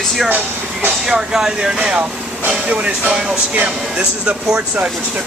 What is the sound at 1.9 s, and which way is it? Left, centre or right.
Speech, right.